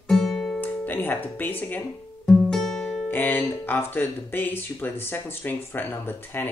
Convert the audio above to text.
Then you have the bass again, and after the bass you play the second string, fret number 10.